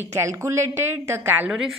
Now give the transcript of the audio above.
We calculated the calorific